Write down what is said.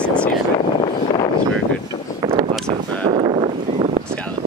Seafood. It's very good. Lots of scallops.